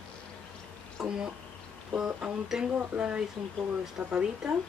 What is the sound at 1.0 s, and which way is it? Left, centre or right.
Speech, centre.